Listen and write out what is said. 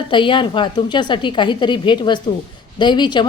तयार व्हा, तुमच्यासाठी काहीतरी भेटवस्तू, दैवी.